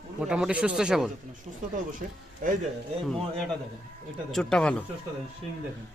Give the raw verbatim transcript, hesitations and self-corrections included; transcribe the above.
মোটামুটি সুস্থ সবল। সুস্থ তো অবশ্যই। এই যে এই ম- এটা দেখেন, এটা দেখেন। চোটটা ভালো। চোটটা দেখেন, শিং দেখেন।